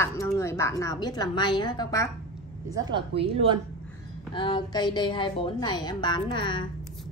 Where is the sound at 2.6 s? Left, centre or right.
Centre.